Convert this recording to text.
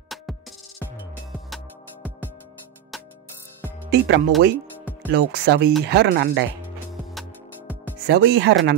ទី6 លោក Xavi Hernandez។ Xavi Hernandez។